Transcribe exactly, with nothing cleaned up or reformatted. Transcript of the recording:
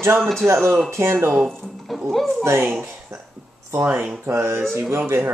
Jump into that little candle thing, flame, because you will get hurt.